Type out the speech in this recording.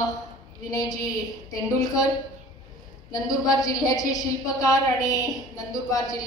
विनयजी तेंडुलकर, नंदुरबार जिल्ह्याचे शिल्पकार आणि नंदुरबार जिल्ह्या.